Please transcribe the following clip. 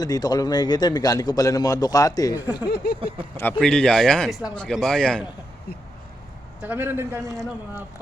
Dito ka lang nakikita, mekaniko pala ng mga Ducati. Aprilia, yan. Si Kabayan. Tsaka meron din kami ano, mga.